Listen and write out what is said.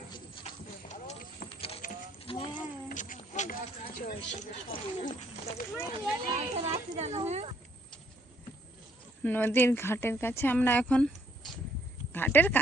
নদীর ঘাটের কাছে আমরা এখন, ঘাটের।